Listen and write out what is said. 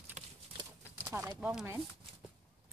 ថតឲ្យបងមែន?